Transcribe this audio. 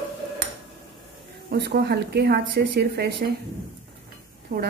उसको हल्के हाथ से सिर्फ ऐसे थोड़ा।